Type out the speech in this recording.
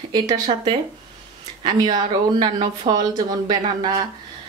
এটার সাথে আমি আর অন্যান্য ফল যেমন ব্যানানা,